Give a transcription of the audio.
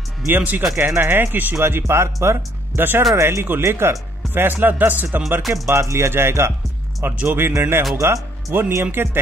BMC का कहना है कि शिवाजी पार्क पर दशहरा रैली को लेकर फैसला 10 सितंबर के बाद लिया जाएगा और जो भी निर्णय होगा वो नियम के तहत।